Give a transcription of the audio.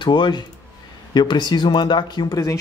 Hoje. E eu preciso mandar aqui um presente.